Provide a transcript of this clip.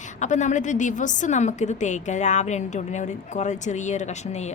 അപ്പോൾ നമ്മളിത് ദിവസം നമുക്കിത് തേക്കാം. രാവിലെ എണീറ്റ് ഉടനെ ഒരു കുറേ ചെറിയൊരു കഷ്ണം നെയ്യ്.